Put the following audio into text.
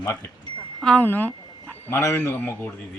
Market. అవును. మనం ఎందుకు అమ్మకూడదు ఇది?